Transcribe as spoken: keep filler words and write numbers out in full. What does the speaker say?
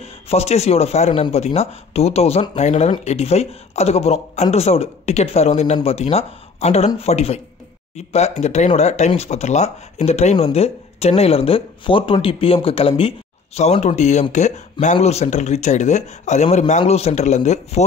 First ஏசியோட fair என்னென்னு பார்த்தீங்கன்னா two thousand nine hundred and eighty five. அதுக்கப்புறம் unreserved ticket fair வந்து என்னென்னு பார்த்தீங்கன்னா hundred and forty five. இப்போ இந்த ட்ரெயினோட டைமிங்ஸ் பார்த்துடலாம். இந்த ட்ரெயின் வந்து சென்னையிலேருந்து ஃபோர் டுவெண்ட்டி பிஎம்க்கு கிளம்பி seven twenty ஏஎம்க்கு Mangalore central reach ஆகிடுது. அதே மாதிரி மங்களூர் சென்ட்ரல்லேருந்து ஃபோர்.